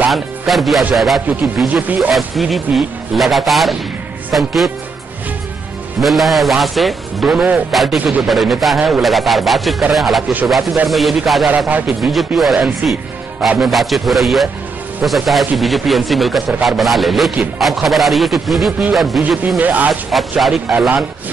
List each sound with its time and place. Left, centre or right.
0.1 s a man's voice: centre
1.7 s a man's voice: right
2.1 s a man's voice: centre
5.9 s a man's voice: centre
11.4 s a man's voice: right
12.0 s a man's voice: centre
19.6 s a man's voice: right
19.9 s a man's voice: centre